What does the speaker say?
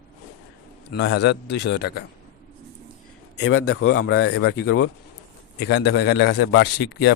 ৯,২০০ টাকা। এবার দেখো আমরা এবার কি করব, এখানে দেখো এখানে লেখা আছে বার্ষিক ক্রিয়া।